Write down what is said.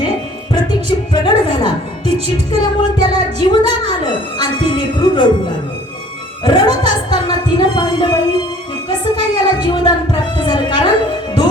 प्रत्यक्ष प्रगट झाला. ती चिटकल्यामुळे त्याला जीवदान आलं आणि ती लेकरू रडू लागलं. रडत असताना तिनं पाहिलं, बाई, कसं काय याला जीवदान प्राप्त झालं? कारण.